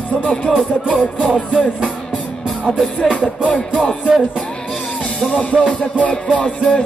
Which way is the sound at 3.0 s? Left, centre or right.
Left.